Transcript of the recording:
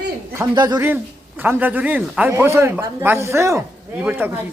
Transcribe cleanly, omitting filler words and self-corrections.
감자조림? 감자조림? 아니 벌써 맛있어요? 입을 닦으시.